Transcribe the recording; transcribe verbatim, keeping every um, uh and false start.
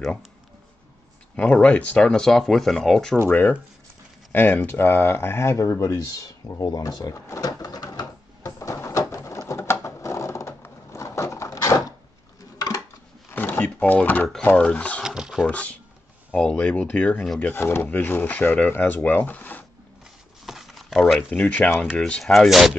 Go. All right, starting us off with an ultra rare. And uh, I have everybody's... Well, hold on a sec. I'm gonna keep all of your cards, of course, all labeled here, and you'll get the little visual shout out as well. All right, the new challengers. How y'all